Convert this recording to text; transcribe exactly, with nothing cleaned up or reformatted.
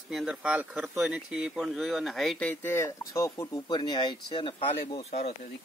ની અંદર ફાલ ખરતોય નથી એ પણ જોયું અને હાઈટ તે છ ફૂટ ઉપરની હાઈટ છે અને ફાલે બહુ સારો છે.